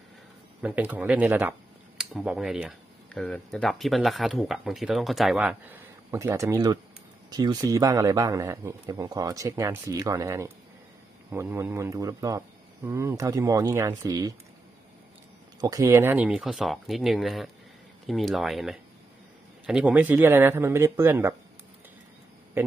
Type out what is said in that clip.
มันเป็นของเล่นในระดับ ผมบอกว่าไงดีอะระดับที่มันราคาถูกอะบางทีเราต้องเข้าใจว่า บางทีอาจจะมีหลุด QC บ้างอะไรบ้างนะฮะนี่เดี๋ยวผมขอเช็คงานสีก่อนนะฮะนี่ หมุนหมุนหมุนดูรอบๆเท่าที่มองนี่งานสี โอเคนะฮะนี่มีข้อศอกนิดนึงนะฮะ ที่มีรอยเห็นไหม อันนี้ผมไม่ซีเรียสเลยนะ ถ้ามันไม่ได้เปื้อนแบบ เป็น